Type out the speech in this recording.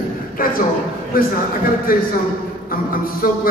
That's all. Listen, I gotta tell you something. I'm so glad.